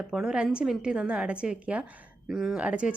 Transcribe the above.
എളുപ്പമാണ്. ഒരു 5 മിനിറ്റ് ഇതൊന്ന് അടച്ച് വെക്കുക. അടച്ച് വെച്ച്.